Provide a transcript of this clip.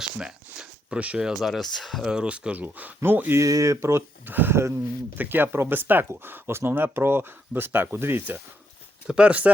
Про що я зараз розкажу. Ну і про таке про безпеку. Основне про безпеку. Дивіться. Тепер все.